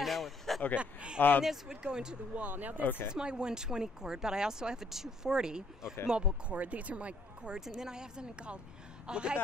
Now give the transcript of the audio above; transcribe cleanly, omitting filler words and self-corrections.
Now, okay. And this would go into the wall. Now this is my 120 cord, but I also have a 240 mobile cord. These are my cords, and then I have something called a high.